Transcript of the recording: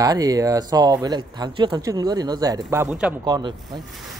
Giá thì so với lại tháng trước nữa thì nó rẻ được 300-400 một con rồi. Đấy.